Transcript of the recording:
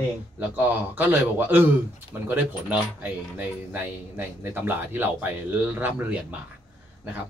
แล้วก็เลยบอกว่าเออมันก็ได้ผลเนาะไอ ในตำราที่เราไปร่ำเรียนมานะครับ